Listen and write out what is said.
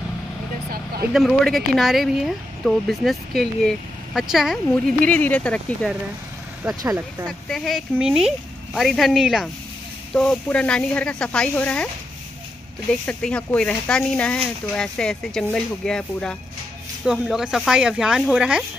एकदम रोड के किनारे भी है, तो बिजनेस के लिए अच्छा है। मुरी धीरे धीरे तरक्की कर रहा है, तो अच्छा लगता है। सकते हैं एक मिनी और इधर नीला, तो पूरा नानी घर का सफाई हो रहा है। तो देख सकते हैं यहाँ कोई रहता नहीं ना है, तो ऐसे ऐसे जंगल हो गया है पूरा। तो हम लोग का सफाई अभियान हो रहा है।